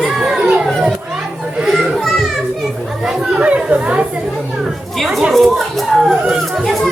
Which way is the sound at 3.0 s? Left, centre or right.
Centre.